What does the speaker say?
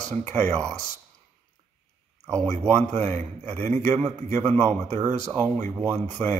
and chaos. Only one thing. At any given moment, there is only one thing.